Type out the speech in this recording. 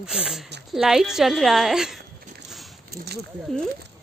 Light चल रहा है।